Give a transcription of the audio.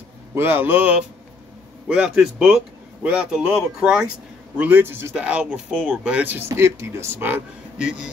Without love, without this book, without the love of Christ, religion is just the outward form, man. It's just emptiness, man.